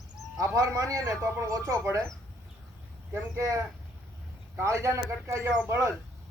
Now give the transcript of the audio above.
આભાર માનીએ ને તો પણ ઓછો પડે, કેમ કે કાળજાના કટકા જેવા બળદ.